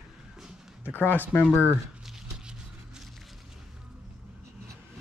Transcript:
The cross member.